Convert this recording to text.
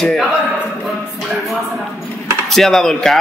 Se ha dado el caso.